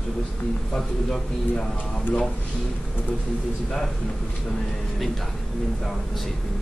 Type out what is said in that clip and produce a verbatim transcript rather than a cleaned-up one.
Cioè questi, il fatto che giochi a blocchi con questa intensità è più una questione mentale. Mentale. Sì.